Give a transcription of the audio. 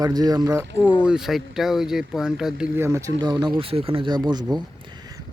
আর যে আমরা ওই সাইডটা, ওই যে পয়েন্টটার দিক দিয়ে আমরা চিন্তা ভাবনা করছি ওখানে যা বসবো।